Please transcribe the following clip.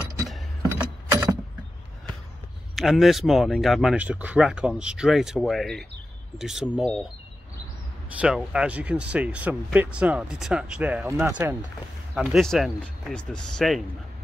And this morning I've managed to crack on straight away and do some more. So as you can see, some bits are detached there on that end, and this end is the same.